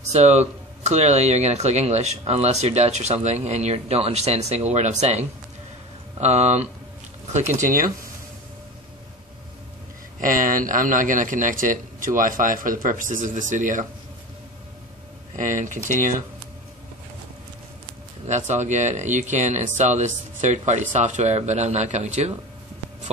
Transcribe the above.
So clearly you're going to click English, unless you're Dutch or something and you don't understand a single word I'm saying. Click continue. And I'm not going to connect it to Wi-Fi for the purposes of this video. And continue. That's all good. You can install this third-party software, but I'm not going to.